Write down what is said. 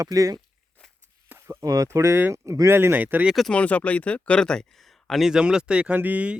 आपले थोडे मिळाले नाही तर एकच माणूस आपला इथं करत आहे. आणि जमलंच तर एखादी.